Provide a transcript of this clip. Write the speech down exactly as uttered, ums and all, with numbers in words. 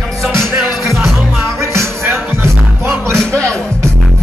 I'm something else, cause I hung my original self on the top bunk with a bell.